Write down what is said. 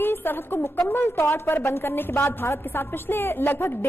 सरहद को मुकम्मल तौर पर बंद करने के बाद भारत के साथ पिछले लगभग।